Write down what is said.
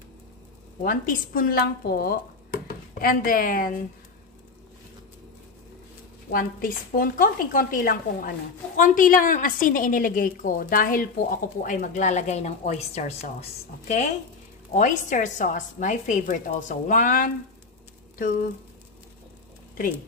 1 teaspoon lang po. And then, 1 teaspoon. Konting-konti lang pong ano. Konti lang ang asin na inilagay ko dahil po ako po ay maglalagay ng oyster sauce. Okay? Oyster sauce, my favorite also. 1, 2, 3.